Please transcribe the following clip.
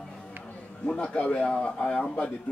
Muna kawe ayamba de.